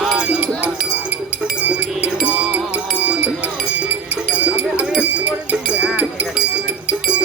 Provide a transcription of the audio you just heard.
আমি একটু পরে। হ্যাঁ, ঠিক আছে, ঠিক আছে।